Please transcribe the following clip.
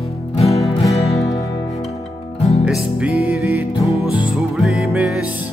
Spiritus sublimis.